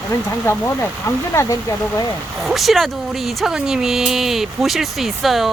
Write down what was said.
이런 장사 못해. 광주나 댕겨라고 해. 혹시라도 우리 이찬호님이 보실 수 있어요.